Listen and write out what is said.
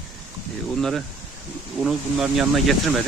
Onu bunların yanına getirmedim.